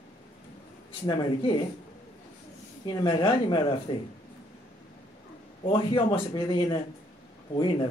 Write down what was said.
Στην Αμερική είναι μεγάλη μέρα αυτή. Όχι όμως επειδή είναι που είναι.